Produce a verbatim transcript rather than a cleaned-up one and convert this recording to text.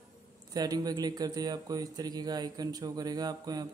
Setting पर click करते ही आपको इस तरीके का आइकन शो करेगा। आपको यहाँ।